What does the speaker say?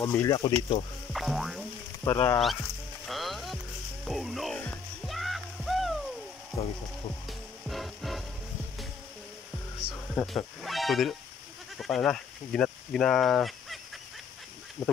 Mamili ako dito para oh no. So, na gina.